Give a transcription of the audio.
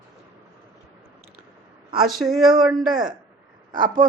അസൂയ കൊണ്ട്.